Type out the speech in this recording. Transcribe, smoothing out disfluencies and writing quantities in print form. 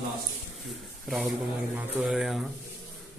राहुल कुमार महतो है यहाँ।